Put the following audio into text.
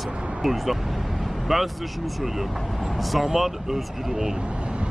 O yüzden ben size şunu söylüyorum. Zaman özgürü olun.